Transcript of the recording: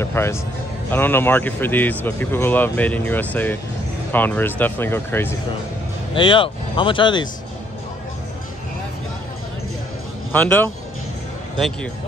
Price. I don't know market for these, but people who love made in USA Converse definitely go crazy for them. Hey yo, how much are these? Hundo? Thank you.